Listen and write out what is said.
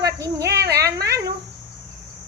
ว่ากินแย่ไปอันมันนู้